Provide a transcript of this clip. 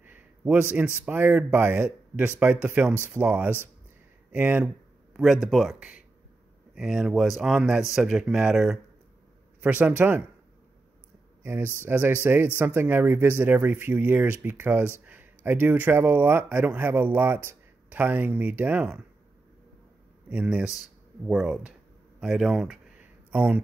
Was inspired by it, despite the film's flaws, and read the book, and was on that subject matter for some time. And it's, as I say, it's something I revisit every few years because I do travel a lot. I don't have a lot tying me down in this world. I don't own